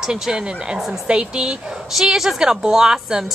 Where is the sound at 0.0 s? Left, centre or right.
Centre.